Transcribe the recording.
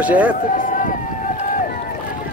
Projeto.